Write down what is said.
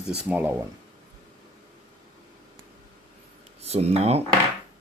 The smaller one. So now.